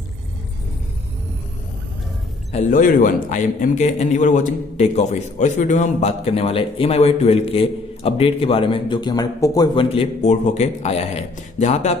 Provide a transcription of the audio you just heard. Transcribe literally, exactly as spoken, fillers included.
Hello everyone, I am M K and you are watching Tech Office. और इस video में हम बात करने वाले हैं M I U I twelve के अपडेट के बारे में, जो कि हमारे पोको एफ वन के लिए पोर्ट होके आया है, जहां पे आप।